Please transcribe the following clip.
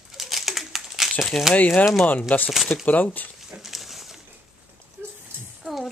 Zeg je, hey Herman, daar staat een stuk brood. Oh,